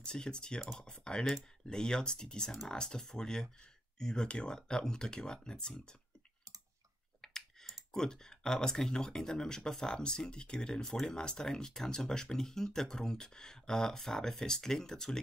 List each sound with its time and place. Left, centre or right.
0.0 s speech: centre
7.2 s speech: centre